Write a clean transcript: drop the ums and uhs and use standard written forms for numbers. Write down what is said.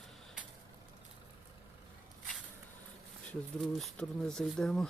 Ще з другої сторони зайдемо.